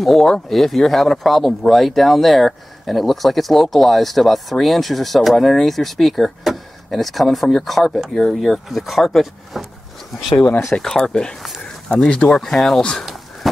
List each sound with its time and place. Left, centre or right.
0.0 s speech: centre
10.7 s speech: centre
12.4 s speech: centre
13.0 s a sound: centre